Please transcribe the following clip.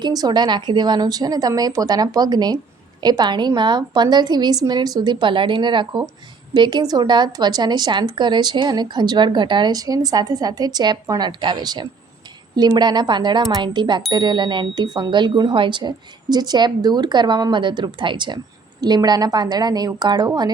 Baking soda નાખી દેવાનો છે અને તમે પોતાના પગને એ પાણીમાં 15થી 20 મિનિટ સુધી પલાળીને રાખો. બેકિંગ સોડા ત્વચાને શાંત કરે છે અને ખંજવાળ ઘટાડે છે અને સાથે સાથે ચેપ પણ અટકાવે છે. લીમડાના પાંદડામાં એન્ટીબેક્ટેરિયલ અને એન્ટીફંગલ ગુણ હોય છે, જે ચેપ દૂર કરવામાં મદદરૂપ થાય છે. લીમડાના પાંદડાને ઉકાળો અને